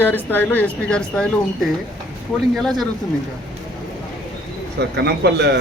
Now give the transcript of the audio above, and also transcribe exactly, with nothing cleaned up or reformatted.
గారి స్థాయిలో, ఎస్పీ గారి స్థాయిలో ఉంటే పోలింగ్ ఎలా జరుగుతుంది ఇంకా? సార్, కనంపల్లె.